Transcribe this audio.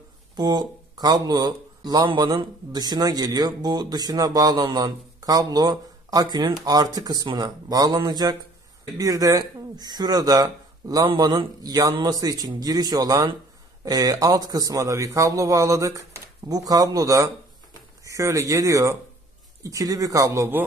Bu kablo lambanın dışına geliyor. Bu dışına bağlanan kablo akünün artı kısmına bağlanacak. Bir de şurada lambanın yanması için giriş olan alt kısma da bir kablo bağladık. Bu kablo da şöyle geliyor. İkili bir kablo bu.